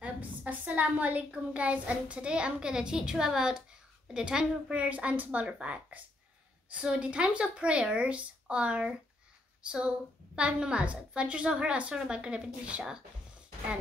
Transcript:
Assalamu alaikum guys, and today I'm going to teach you about the times of prayers and some other facts. So the times of prayers are five namaz: Fajr, Zohar, Asr, Maghrib, and Isha. And